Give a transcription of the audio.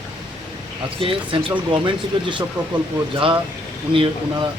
আজকে central government থেকে যেসব প্রকল্প যা ওনারা।